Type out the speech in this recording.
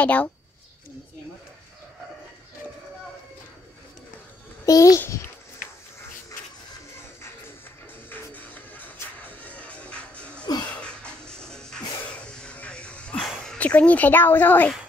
Đâu? Đi. Chỉ có nhìn thấy đầu thôi.